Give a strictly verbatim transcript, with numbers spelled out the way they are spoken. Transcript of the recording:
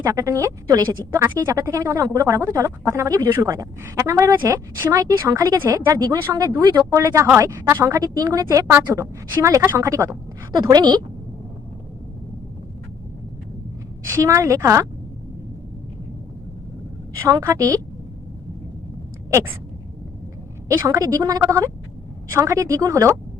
চ্যাপ্টারটা নিয়ে চলে এসেছি। তো আজকে এই চ্যাপ্টার থেকে আমি তোমাদের অঙ্কগুলো করাবো। তো চলো, কথা না বাড়িয়ে ভিডিও শুরু করা যাক। এক নম্বরে রয়েছে, সীমা একটি সংখ্যা লিখেছে যার দ্বিগুণের সঙ্গে দুই যোগ করলে যা হয় তা সংখ্যাটি তিন গুণের চেয়ে পাঁচ ছোট। সীমা লেখা সংখ্যাটি কত? তো ধরে নিই সীমার লেখা সংখ্যাটি এক্স। এই সংখ্যাটির দ্বিগুণ মানে কত হবে? সংখ্যাটির দ্বিগুণ হলো